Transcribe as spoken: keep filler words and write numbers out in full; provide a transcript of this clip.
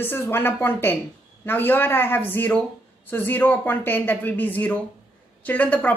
This is one upon ten. Now here I have zero. So zero upon ten, that will be zero. Children, the